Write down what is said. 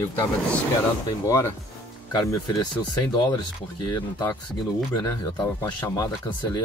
Eu tava desesperado para ir embora. O cara me ofereceu 100 dólares porque não tava conseguindo Uber, né? Eu tava com a chamada, cancelei.